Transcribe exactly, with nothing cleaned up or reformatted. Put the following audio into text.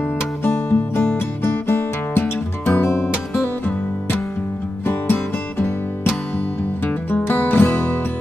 (no speech)